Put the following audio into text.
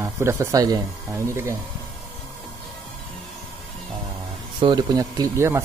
Sudah selesai geng. Ini dia geng. So dia punya klip dia.